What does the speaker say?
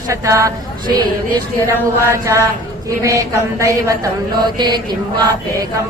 श्रीयुधिष्ठिर उवाच किमेकं दैवतं लोके किं वाप्येकं।